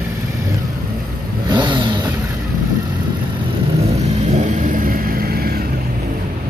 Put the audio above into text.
(no speech)